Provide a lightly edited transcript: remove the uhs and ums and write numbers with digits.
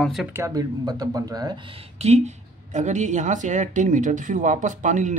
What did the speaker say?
Concept क्या मतलब बन रहा है कि अगर ये यहाँ से आया 10 मीटर तो फिर वापस पानी लेने।